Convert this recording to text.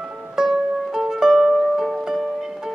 (no speech)